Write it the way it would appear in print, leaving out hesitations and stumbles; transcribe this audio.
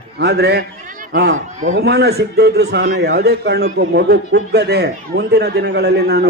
ಆದರೆ ಆ ಬಹುಮಾನ ಸಿಗದೇ ಇದ್ರು ಸಹ ಯಾವುದೇ ಕಾರಣಕ್ಕೂ ಮಗು ಕುಗ್ಗದೆ ಮುಂದಿನ ದಿನಗಳಲ್ಲಿ ನಾನು.